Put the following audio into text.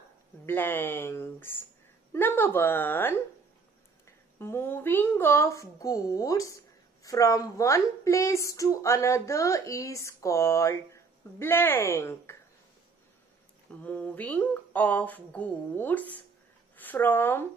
blanks. Number 1. Moving of goods from one place to another is called blank. Moving of goods from